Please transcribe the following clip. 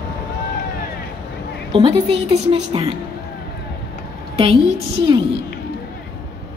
お待たせいたしました。第1試合。